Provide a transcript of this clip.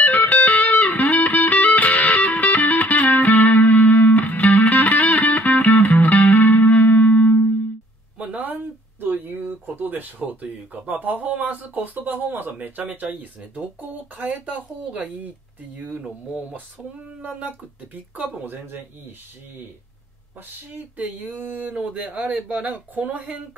まあ、なんということでしょうというか、まあ、パフォーマンス、コストパフォーマンスはめちゃめちゃいいですね。どこを変えた方がいいっていうのも、まあ、そんななくって、ピックアップも全然いいし、まあ、強いて言うのであれば、なんかこの辺。